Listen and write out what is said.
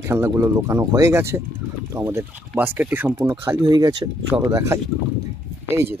খেলনাগুলো লোকানো হয়ে গেছে। তো আমাদের বাস্কেটটি সম্পূর্ণ খালি হয়ে গেছে। চলো দেখাই। এই যে।